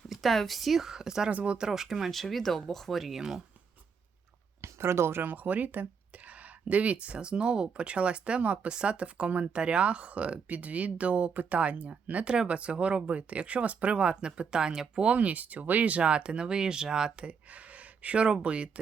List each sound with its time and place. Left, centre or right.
0.1 s speech: centre
1.3 s speech: right
1.5 s speech: centre
2.0 s speech: centre
3.2 s speech: centre
4.8 s speech: right
5.2 s speech: right
12.2 s speech: centre
12.5 s speech: right
15.0 s speech: right
17.2 s a sound: right
18.4 s speech: right